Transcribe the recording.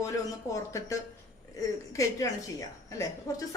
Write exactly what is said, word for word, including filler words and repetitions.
ഒന്ന് കോർത്തിട്ട് കയറ്റുകയാണ് ചെയ്യുക, അല്ലേ? കുറച്ച്.